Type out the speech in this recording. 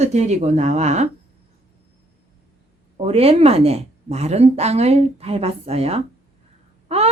데리고 나와 오랜만에 마른 땅을 밟았어요.